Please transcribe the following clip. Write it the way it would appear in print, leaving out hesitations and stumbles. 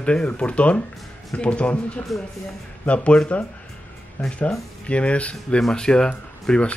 El portón, el portón. Mucha privacidad. La puerta, ahí está. Tienes demasiada privacidad.